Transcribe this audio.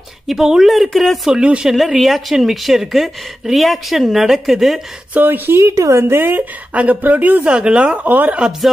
இப்போ உள்ள இருக்கிற சொல்யூஷன்ல ரியாக்ஷன் மிக்சருக்கு ரியாக்ஷன் நடக்குது. ஸோ ஹீட் வந்து அங்க ப்ரொடியூஸ் ஆகலாம் ஆர் அப்சர்வ்.